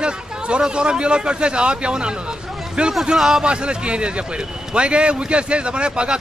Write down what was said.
ژورو ژورو میٖلو پٮ۪ٹھ چھُ اَسہِ آب پٮ۪وان اَنُن حظ۔ بِلکُل چھُنہٕ آب آسان اَسہِ کِہیٖنۍ حظ یَپٲرۍ۔ وۄنۍ گٔے وٕنکیٚس تہِ أسۍ دَپان ہے پگاہ۔